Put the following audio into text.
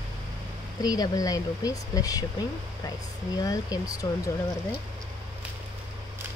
399 rupees plus shipping price. Real gem ஸ்டோன்ஸோடு வருது.